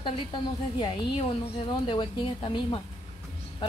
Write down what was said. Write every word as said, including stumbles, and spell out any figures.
Tablita no sé si ahí o no sé dónde, o aquí en esta misma. Para